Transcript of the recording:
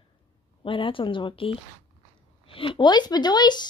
Why, that sounds lucky. Voice Bedoys!